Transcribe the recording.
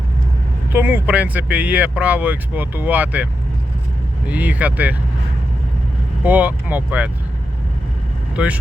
Тому, в принципі, є право експлуатувати і їхати по мопед. Той, що